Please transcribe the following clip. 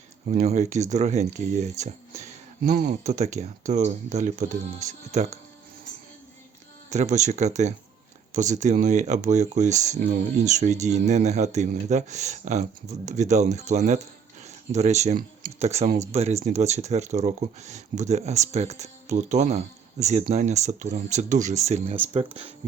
У нього якісь дорогенькі яйця. Ну, то таке, то далі подивимось. І так, треба чекати позитивної або якоїсь, ну, іншої дії, не негативної, да? А віддалених планет. До речі, так само в березні 24-го року буде аспект Плутона з'єднання з Сатурном. Це дуже сильний аспект.